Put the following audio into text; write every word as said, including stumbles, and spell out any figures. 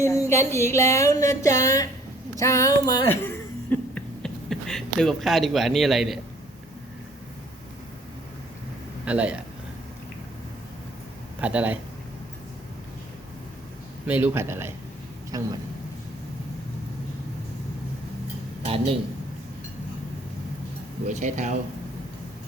กินกันอีกแล้วนะจ๊ะ เช้ามา ดูกับข้าวดีกว่านี่อะไรเนี่ย อะไรอ่ะ ผัดอะไร ไม่รู้ผัดอะไร ช่างมันปลานึ่ง หัวไชเท้า